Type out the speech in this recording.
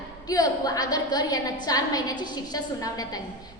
टिळक व आगरकर यांना 4 महिन्याची शिक्षा सुनावण्यात आली.